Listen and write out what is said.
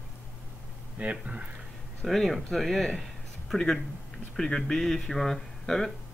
Yep. So anyway, so yeah, it's pretty good. It's pretty good beer if you want to have it.